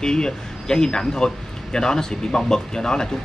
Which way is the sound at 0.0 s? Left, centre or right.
Centre.